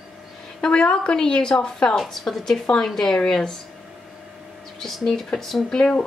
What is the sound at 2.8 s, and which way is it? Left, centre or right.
Speech, centre.